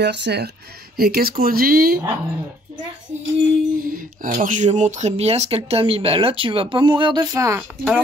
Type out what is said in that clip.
Anniversaire. Et qu'est-ce qu'on dit? Merci. Alors je vais montrer bien ce qu'elle t'a mis. Ben là, tu vas pas mourir de faim. Alors.